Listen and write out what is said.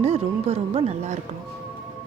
ரொம்ப ரொம்ப நல்லா இருக்கணும்.